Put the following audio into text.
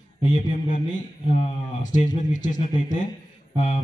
APM గారిని stage మీద విచ్చేసినట్టయితే.